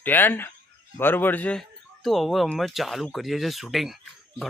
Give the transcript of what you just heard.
10, બરોબર છે. તો હવે અમે ચાલુ કરીએ છીએ શૂટિંગ.